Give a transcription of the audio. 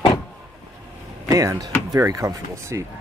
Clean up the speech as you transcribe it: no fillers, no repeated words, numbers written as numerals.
And very comfortable seat.